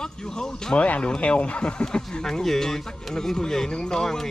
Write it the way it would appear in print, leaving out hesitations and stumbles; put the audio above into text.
Mới ăn được heo không? Ăn cái gì? Nó cũng thua gì, nó cũng đâu ăn.